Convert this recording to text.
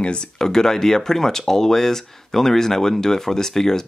Is a good idea pretty much always. The only reason I wouldn't do it for this figure is